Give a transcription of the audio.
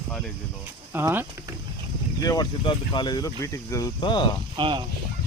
కాలేజీలో, విజయవాడ సిద్ధార్థ కాలేజీలో బీటెక్ చదువుతా.